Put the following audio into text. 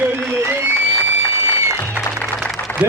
Köylülerin.